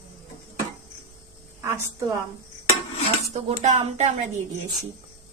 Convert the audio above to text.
আস্ত আম, আস্ত গোটা আমটা আমরা দিয়ে দিয়েছি।